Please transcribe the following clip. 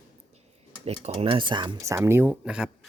เหล็กกล่องหน้า3 นิ้วนะครับ